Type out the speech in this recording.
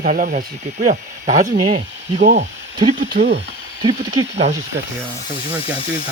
달라면 달 수 있겠고요. 나중에 이거 드리프트 키트 나올 수 있을 것 같아요. 자, 보시면 이렇게 안쪽에서.